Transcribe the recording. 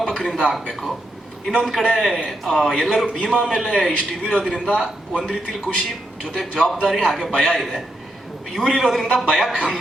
ನಿರ್ಮಾಪಕರಿಂದ ಆಗಬೇಕು. ಇನ್ನೊಂದು ಕಡೆ ಎಲ್ಲರೂ ಭೀಮಾ ಮೇಲೆ ಇಷ್ಟು ಇದಿರೋದ್ರಿಂದ ಒಂದ್ ರೀತಿಲಿ ಖುಷಿ, ಜೊತೆಗೆ ಜವಾಬ್ದಾರಿ, ಹಾಗೆ ಭಯ ಇದೆ. ಇವ್ರಿರೋದ್ರಿಂದ ಭಯ ಕಮ್ಮಿ.